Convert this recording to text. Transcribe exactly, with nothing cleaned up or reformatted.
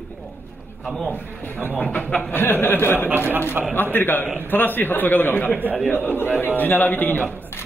Come on, come on。合ってるか、正しい発音かどうかわかんないです。ありがとうございます。字並び的には。